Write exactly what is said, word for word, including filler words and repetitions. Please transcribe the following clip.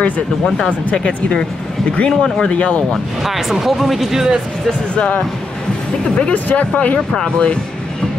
Is it? The one thousand tickets, either the green one or the yellow one. All right, so I'm hoping we can do this, because this is, uh, I think the biggest jackpot here probably.